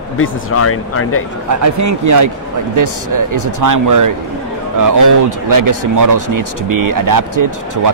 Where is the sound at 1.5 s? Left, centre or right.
Right.